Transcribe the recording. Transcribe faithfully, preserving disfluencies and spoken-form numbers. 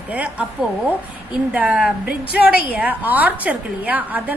அப்போ இந்த பிரிட்ஜோடைய ஆர்ச் இருக்கு இல்லையா, அதன்.